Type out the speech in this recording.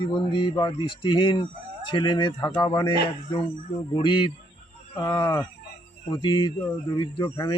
প্রতিবন্ধী বা দৃষ্টিহীন ছেলে মেয়ে থাকা মানে একদম গরিব, অতি দরিদ্র ফ্যামিলি।